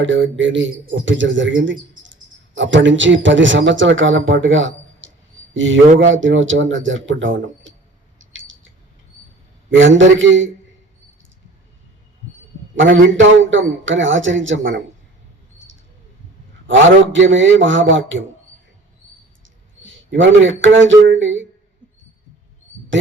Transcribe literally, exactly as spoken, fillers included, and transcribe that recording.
డేని ఒప్పించడం జరిగింది. అప్పటి నుంచి పది సంవత్సరాల కాలం పాటుగా ఈ యోగా దినోత్సవాన్ని జరుపుకుంటా ఉన్నాం. మీ అందరికీ మనం వింటూ ఉంటాం కానీ ఆచరించం మనం. ఆరోగ్యమే మహాభాగ్యం. ఇవాళ మీరు ఎక్కడైనా చూడండి.